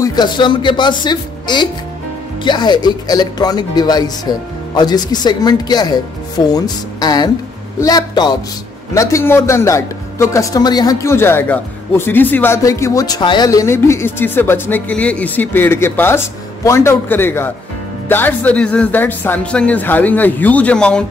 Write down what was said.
क्योंकि कस्टमर के पास सिर्फ एक क्या है, एक इलेक्ट्रॉनिक डिवाइस है और जिसकी सेगमेंट क्या है, phones and laptops, nothing more than that. तो कस्टमर यहाँ क्यों जाएगा? वो सीधी सी बात है कि वो छाया लेने भी इस चीज से बचने के लिए इसी पेड़ के पास पॉइंट आउट करेगा। That's the reason that Samsung is having a huge amount.